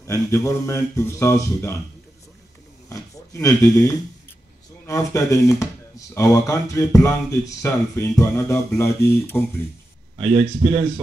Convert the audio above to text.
and development to South Sudan. Unfortunately, soon after the independence, our country plunged itself into another bloody conflict. I experienced.